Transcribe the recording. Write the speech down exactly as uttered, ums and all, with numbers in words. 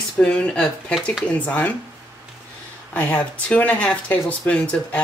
Teaspoon of pectic enzyme. I have two and a half tablespoons of